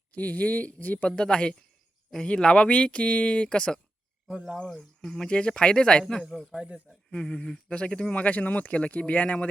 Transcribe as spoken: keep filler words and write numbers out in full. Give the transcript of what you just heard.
की ही जी पद्धत आहे ही लावावी की कसं? हो, लावावी. म्हणजे याचे फायदेच आहेत ना? फायदे- हो, फायदेच आहे. हम्म, हम्म, हम्म. जसं की तुम्ही मगाशी नमूद केलं की बियाण्यामध्ये.